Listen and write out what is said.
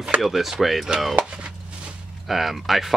Feel this way though. I